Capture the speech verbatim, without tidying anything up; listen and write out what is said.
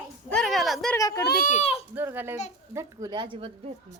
दुर्गाला, दुर्गाकडे देखील. दुर्गाला धटकुले, अजिबात भेट नाही.